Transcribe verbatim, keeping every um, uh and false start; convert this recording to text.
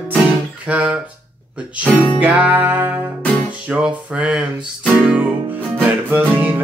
Teacups, but you've got your friends too. Better believe it.